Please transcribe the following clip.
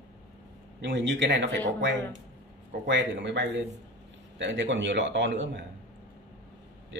Nhưng mà hình như cái này nó phải có que. Có que thì nó mới bay lên. Tại vì thế còn nhiều lọ to nữa mà.